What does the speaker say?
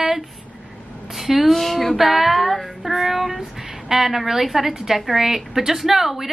Two bathrooms, and I'm really excited to decorate. But just know we